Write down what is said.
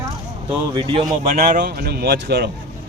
તો વિડીયોમાં બનારો અને મોજ કરો.